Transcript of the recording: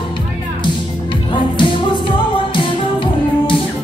Like there was no one in the room.